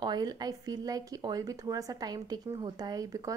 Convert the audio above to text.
Oil, I feel like कि oil भी थोड़ा सा टाइम टेकिंग होता है because.